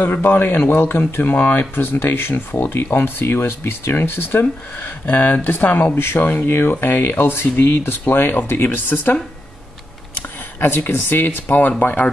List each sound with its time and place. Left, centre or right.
0.0 s speech: left
5.9 s speech: left